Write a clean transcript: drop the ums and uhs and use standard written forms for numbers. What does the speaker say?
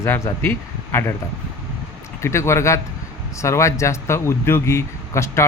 जाती आढळतात. कीटक वर्गात सर्वात जास्त उद्योगी, कष्टाळू.